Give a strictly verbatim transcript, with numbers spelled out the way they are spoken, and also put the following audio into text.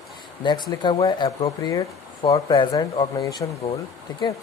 Next लिखा हुआ है appropriate for present organization goal, ठीक है।